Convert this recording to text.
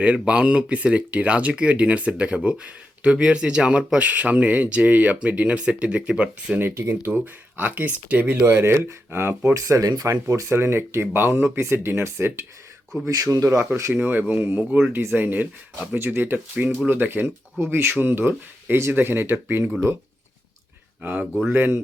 এর 52 পিসের একটি রাজকীয় ডিনার সেট দেখাবো। তো ভিউয়ার্স, এই যে আমার পাশ সামনে যে আপনি ডিনার সেটটি দেখতে পাচ্ছেন, এটি কিন্তু আকিজ টেবিলওয়্যারের পোর্সেলিন, ফাইন পোর্সেলিন একটি 52 পিসের ডিনার সেট। খুবই সুন্দর, আকর্ষণীয় এবং মুঘল ডিজাইনের। আপনি যদি এটার প্রিন্টগুলো দেখেন, খুবই সুন্দর। এই যে দেখেন এটার প্রিন্টগুলো গোল্ডেন।